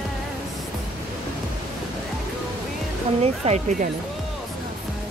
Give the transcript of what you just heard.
हमने इस साइड पे जाना है।